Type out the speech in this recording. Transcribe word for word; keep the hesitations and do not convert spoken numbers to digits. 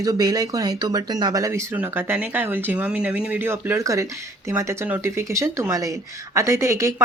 जो bell icon आहे तो बटन दाबायला विसरू नका. त्याने काय होईल, जेव्हा मी नवीन व्हिडिओ अपलोड करेल तेव्हा त्याचं नोटिफिकेशन तुम्हाला येईल. आता इथे एक एक.